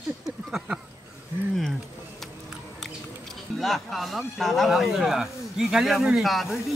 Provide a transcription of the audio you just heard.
কি খালি আপনি?